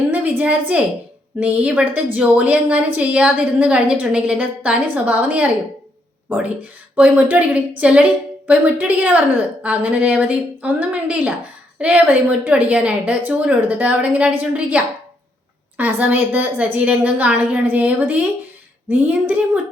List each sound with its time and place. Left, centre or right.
0.1 s a sound: right
1.4 s a woman's voice: right
6.6 s a woman's voice: right
16.0 s a woman's voice: right